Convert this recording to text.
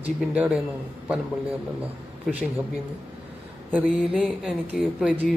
ജിബിന്റെ കടയിൽ നിന്നാണ്, പനമ്പള്ളിയിലുള്ള ഫിഷിംഗ് ഹബ്ബിൽ നിന്ന്. റീല് എനിക്ക് പ്രജീഷ്.